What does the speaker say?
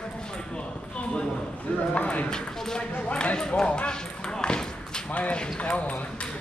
Mine. Nice ball. Mine has an L on it.